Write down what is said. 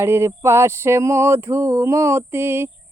বাড়ির পাশে মধুমতি।